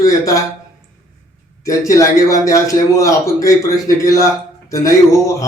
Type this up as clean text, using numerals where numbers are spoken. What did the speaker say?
येतात. त्यांचे लागेबांधे असल्यामुळं आपण काही प्रश्न केला तर नाही हो.